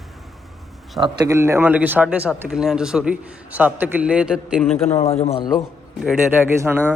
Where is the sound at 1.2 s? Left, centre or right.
Centre.